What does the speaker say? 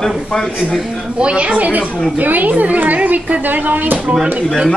Well, yeah, it really is harder because there's only floor.